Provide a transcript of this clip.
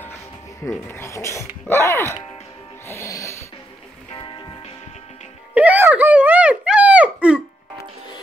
Ah! Yeah, go ahead. Yeah.